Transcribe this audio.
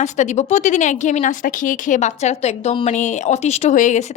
নাস্তা দিব। প্রতিদিন একঘেয়েমি নাস্তা খেয়ে খেয়ে বাচ্চারা তো একদম মানে অতিষ্ঠ হয়ে গেছে।